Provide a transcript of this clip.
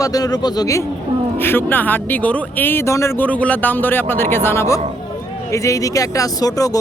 উৎপাদনের উপযোগী শুকনা হাড্ডি গরু, এই ধরনের গরুগুলোর দাম দরে আপনাদেরকে জানাবো। এই যে এইদিকে একটা ছোট গরু।